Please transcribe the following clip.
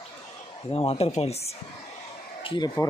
இதுதான் water falls. கீழே போகிற.